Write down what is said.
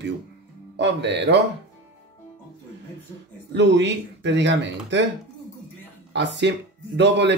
Ovvero lui praticamente assieme, dopo le